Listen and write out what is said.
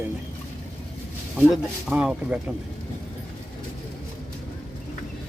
అందుద్ది. ఒకటి పెట్టండి.